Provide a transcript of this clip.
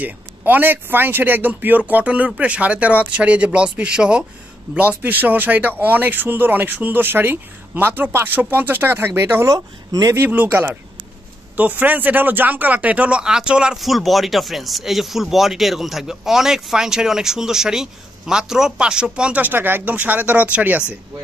অনেক ফাইন শাড়ি, একদম পিওর কটনের উপরে 13.5 হাত শাড়ি, এই যে ব্লাউজ পিস সহ, ব্লাউজ পিস সহ শাড়িটা অনেক সুন্দর, অনেক সুন্দর শাড়ি, মাত্র 550 টাকা থাকবে। এটা হলো navy blue colour. তো ফ্রেন্ডস, এটা হলো জাম কালারটা, এটা হলো আঁচল আর ফুল বডিটা ফ্রেন্ডস, এই যে ফুল বডিটা এরকম থাকবে। অনেক ফাইন শাড়ি, অনেক সুন্দর শাড়ি, মাত্র 550 টাকা, একদম 13.5 হাত শাড়ি আছে।